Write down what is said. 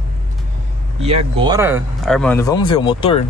E agora, Armando, vamos ver o motor?